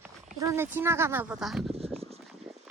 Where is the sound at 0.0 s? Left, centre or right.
Centre.